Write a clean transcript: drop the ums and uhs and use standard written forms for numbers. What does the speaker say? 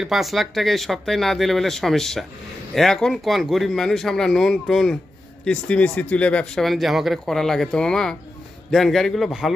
5 লাখ টাকা এই সপ্তাহে না দিলে বলে সমস্যা। এখন কোন গরিব মানুষ আমরা, নোন টোন কিস্তি মিস্তি তুলে ব্যবসা বাণিজ্য আমাকে করা লাগে তো মামা। দেন গাড়িগুলো ভালো।